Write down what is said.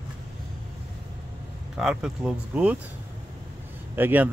Carpet looks good. Again,